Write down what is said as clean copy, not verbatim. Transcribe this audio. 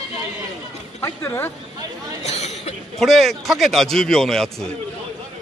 入ってる？これかけた10秒のやつ。